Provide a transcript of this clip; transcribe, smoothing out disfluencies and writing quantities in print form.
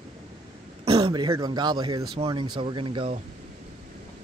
But he heard one gobble here this morning, so we're gonna go.